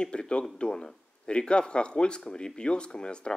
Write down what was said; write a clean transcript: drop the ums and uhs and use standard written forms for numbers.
Приток Дона. Река в Хохольском, Репьевском и